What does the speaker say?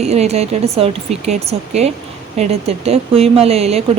Related സർട്ടിഫിക്കറ്റ്സൊക്കെ എടുത്തിട്ട് കുഴിമലയിലെ.